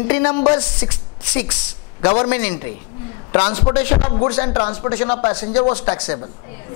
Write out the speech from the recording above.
Entry number 6, government entry. Transportation of goods and transportation of passenger was taxable.